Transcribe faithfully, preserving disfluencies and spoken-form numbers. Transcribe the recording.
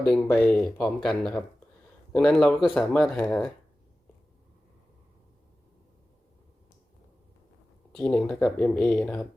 ดึงไปพร้อมกันนะครับ ดังนั้นเราก็สามารถหา T หนึ่งเท่ากับ M A นะครับ